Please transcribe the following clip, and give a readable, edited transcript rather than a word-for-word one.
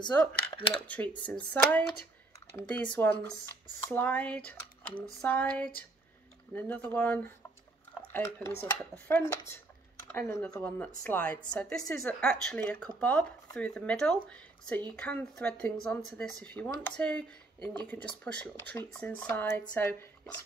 Up, little treats inside, and these ones slide on the side, and another one opens up at the front, and another one that slides. So this is actually a kabob through the middle, so you can thread things onto this if you want to, and you can just push little treats inside. So it's